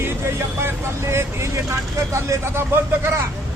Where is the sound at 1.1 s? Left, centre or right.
Right.